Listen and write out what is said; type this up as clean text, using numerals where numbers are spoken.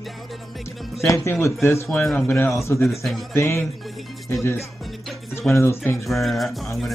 Same thing with this one. I'm gonna also do the same thing. It's one of those things where I'm gonna